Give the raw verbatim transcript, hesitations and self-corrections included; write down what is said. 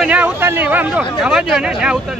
ન્યા ઉતાર લઈ, આમ જો જવા દો ને, ન્યા ઉતાર.